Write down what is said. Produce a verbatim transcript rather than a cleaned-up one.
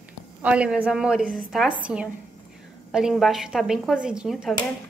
Olha, meus amores, está assim, ó. Ali embaixo tá bem cozidinho, tá vendo?